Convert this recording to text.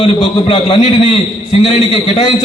బొగ్గు బ్లాకులన్నింటినీ సింగరేణికి కేటాయించాలి.